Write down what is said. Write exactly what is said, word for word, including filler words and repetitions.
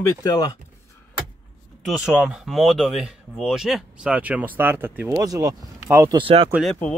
Mobitela. Tu su vam modovi vožnje. Sada ćemo startati vozilo. Auto se jako lijepo.